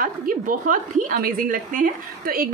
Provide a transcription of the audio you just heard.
ये बहुत ही अमेजिंग लगते हैं। तो एक